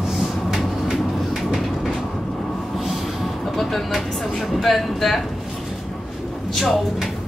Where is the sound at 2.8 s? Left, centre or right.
Centre.